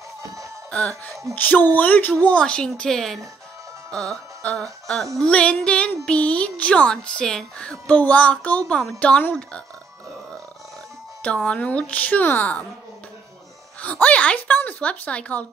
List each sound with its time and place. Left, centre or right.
0.7 s speech: centre
1.3 s speech: left
2.2 s speech: centre
3.9 s music: centre
5.2 s speech: centre
11.2 s speech: centre
13.7 s a woman's voice: left